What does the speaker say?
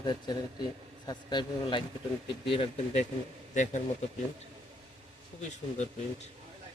চ্যানেলটি সাবস্ক্রাইব এবং like button টিপ দিয়ে রাখবেন। দেখেন, দেখার মতো প্রিন্ট, খুবই সুন্দর প্রিন্ট।